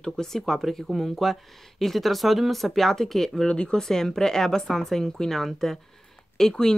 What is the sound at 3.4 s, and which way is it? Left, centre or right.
Speech, centre.